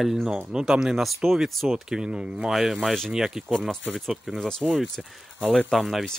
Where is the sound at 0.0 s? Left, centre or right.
Centre.